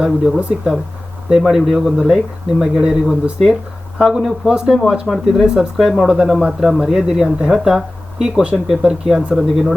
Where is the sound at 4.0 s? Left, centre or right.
Centre.